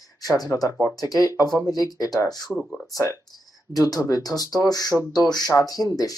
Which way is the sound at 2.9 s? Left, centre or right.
Left.